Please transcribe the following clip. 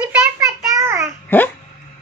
हैं?